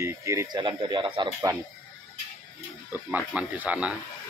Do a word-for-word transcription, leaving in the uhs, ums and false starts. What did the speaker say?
Kiri jalan dari arah Caruban. Untuk teman-teman di sana.